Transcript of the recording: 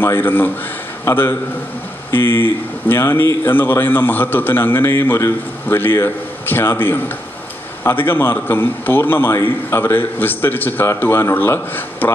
ആയിരുന്നു. അത് ഈ ജ്ഞാനി എന്ന് പറയുന്ന മഹത്വത്തിന് അങ്ങനെയും ഒരു വലിയ ഖ്യാതിയുണ്ട്. അധികമാർക്കും പൂർണ്ണമായി അവരെ വിസ്തരിച്ച് കാട്ടുവാനുള്ള.